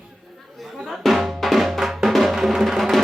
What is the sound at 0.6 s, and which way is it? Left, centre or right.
Drum, centre.